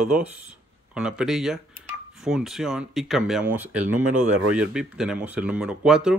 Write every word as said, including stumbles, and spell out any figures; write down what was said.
dos con la perilla, función, y cambiamos el número de Roger Beep. Tenemos el número cuatro.